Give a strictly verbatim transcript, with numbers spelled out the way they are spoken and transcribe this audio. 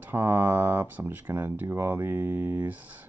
Tops. I'm just gonna do all these.